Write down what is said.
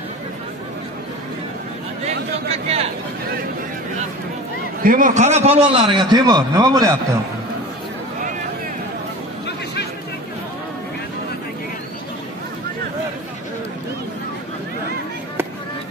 Temur, qara polvonlariga, Temur, nima bo'lyapti?